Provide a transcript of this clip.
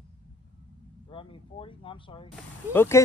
Or I mean 40, no, I'm sorry. Okay.